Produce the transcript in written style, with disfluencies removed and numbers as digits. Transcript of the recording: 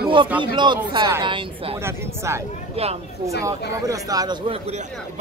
More people outside than inside. More than inside. Yeah, I'm fool. So we just start just work with the